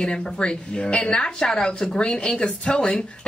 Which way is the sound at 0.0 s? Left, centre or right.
Centre.